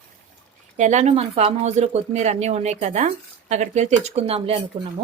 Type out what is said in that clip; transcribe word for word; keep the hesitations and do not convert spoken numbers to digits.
ఎలానో మన ఫామ్ హౌస్లో కొత్తిమీర అన్నీ ఉన్నాయి కదా, అక్కడికి వెళ్ళి తెచ్చుకుందాంలే అనుకున్నాము.